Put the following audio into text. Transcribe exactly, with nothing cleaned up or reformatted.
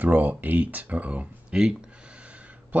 Roll eight. Uh-oh. eight.